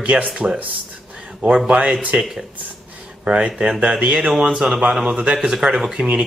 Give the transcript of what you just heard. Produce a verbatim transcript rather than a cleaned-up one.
Guest list or buy a ticket, right? And uh, the Eight of Wands on the bottom of the deck is a card of a communication.